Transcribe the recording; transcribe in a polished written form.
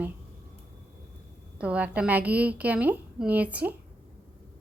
তো একটা ম্যাগিকে আমি নিয়েছি।